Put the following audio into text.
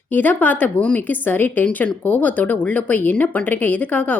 இதை பார்த்த பூமிக்கு சரி டென்ஷன். கோவத்தோட உள்ள போய் என்ன பண்றீங்க, எதுக்காக